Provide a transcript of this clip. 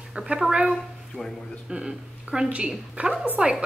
Or pepero. Do you want any more of this? Mm-mm. Crunchy. Kind of looks like